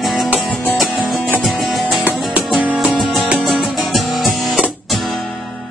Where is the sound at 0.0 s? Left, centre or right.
Centre.